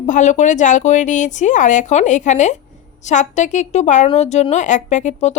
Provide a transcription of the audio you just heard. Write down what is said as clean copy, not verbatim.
ভালো করে জাল করে নিয়েছি। আর এখন এখানে স্বাদটাকে একটু বাড়ানোর জন্য এক প্যাকেট মতো।